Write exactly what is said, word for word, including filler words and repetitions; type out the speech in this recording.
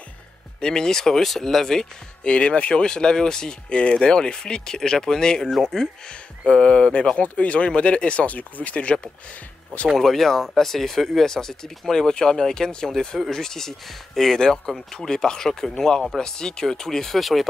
Les ministres russes l'avaient, et les mafieux russes l'avaient aussi. Et d'ailleurs, les flics japonais l'ont eu, euh, mais par contre, eux, ils ont eu le modèle essence, du coup, vu que c'était du Japon. En soi, on le voit bien, hein. Là, c'est les feux U S, hein. C'est typiquement les voitures américaines qui ont des feux juste ici. Et d'ailleurs, comme tous les pare-chocs noirs en plastique, tous les feux sur les